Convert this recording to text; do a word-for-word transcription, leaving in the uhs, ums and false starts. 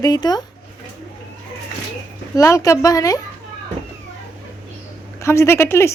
দেখি তো লাল কাব্বা হানে খামচিতে কেটে লইছে।